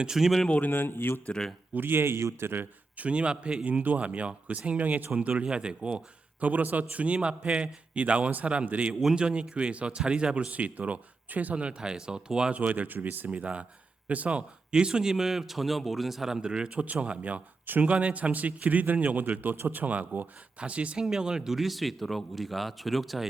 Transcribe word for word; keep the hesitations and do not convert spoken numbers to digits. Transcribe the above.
주님을 모르는 이웃들을, 우리의 이웃들을 주님 앞에 인도하며 그 생명의 전도를 해야 되고, 더불어서 주님 앞에 이 나온 사람들이 온전히 교회에서 자리 잡을 수 있도록 최선을 다해서 도와줘야 될 줄 믿습니다. 그래서 예수님을 전혀 모르는 사람들을 초청하며 중간에 잠시 길 잃은 영혼들도 초청하고 다시 생명을 누릴 수 있도록 우리가 조력자의